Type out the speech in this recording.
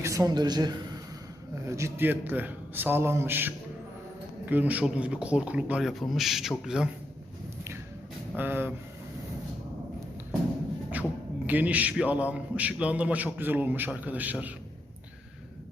Son derece ciddiyetle sağlanmış. Görmüş olduğunuz gibi korkuluklar yapılmış. Çok güzel. Çok geniş bir alan. Işıklandırma çok güzel olmuş arkadaşlar.